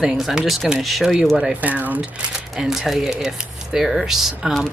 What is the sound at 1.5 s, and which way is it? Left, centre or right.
Speech, right.